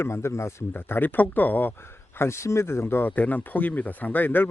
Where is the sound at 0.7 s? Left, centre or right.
Left.